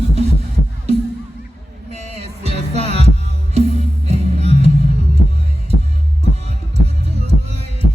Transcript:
แม่เสือสาว ในตาสวยอ่อนระทวย